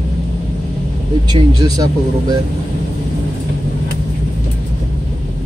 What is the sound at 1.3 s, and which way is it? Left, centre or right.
Speech, centre.